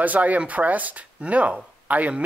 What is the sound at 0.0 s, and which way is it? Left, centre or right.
Speech, right.